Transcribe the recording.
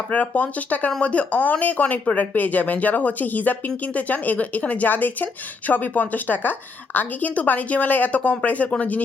আপনারা 50 টাকার মধ্যে অনেক অনেক প্রোডাক্ট পেয়ে যাবেন। যারা হচ্ছে হিজাব পিন কিনতে চান, এখানে যা দেখছেন সবই 50 টাকা। আগে কিন্তু বাণিজ্য মেলায় এত কম প্রাইসের কোনো জিনিস।